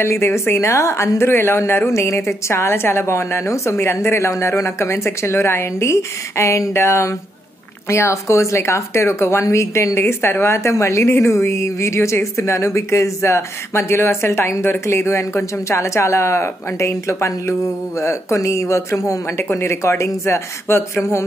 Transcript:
తల్లి దేవసేన. అందరూ ఎలా ఉన్నారు? నేనైతే చాలా చాలా బాగున్నాను. సో మీరందరూ ఎలా ఉన్నారో నాకు కమెంట్ సెక్షన్లో రాయండి. And yeah, of course, like after ఒక 1 వీక్ 10 డేస్ తర్వాత మళ్ళీ నేను ఈ వీడియో చేస్తున్నాను, because మధ్యలో అసలు టైం దొరకలేదు. అండ్ కొంచెం చాలా చాలా అంటే ఇంట్లో పనులు, కొన్ని work from home, అంటే కొన్ని recordings work from home.